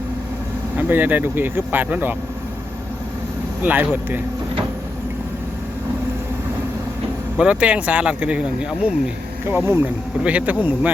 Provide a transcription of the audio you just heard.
มันเป็นยังไงดูพี่คือปาดมันออก มันหลายหดเลย บ่เราแต่งสาลัดกันเลยพี่น้องนี่เอามุมนี่ก็เอามุมนั่นผมไปเฮ็ดแต่มุมหมุนมา